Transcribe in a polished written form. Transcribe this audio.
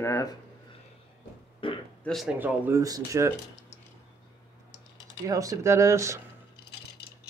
Ave. This thing's all loose and shit. See how stupid that is?